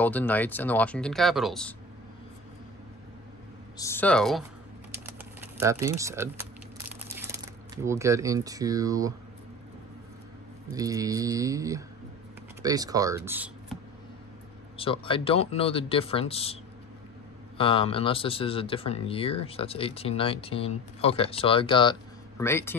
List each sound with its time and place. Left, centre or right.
0.0 s speech: centre
3.7 s speech: centre
5.0 s typing: centre
7.7 s speech: centre
10.7 s speech: centre
14.8 s speech: centre
17.6 s speech: centre